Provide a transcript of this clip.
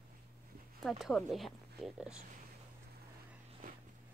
I totally have to do this.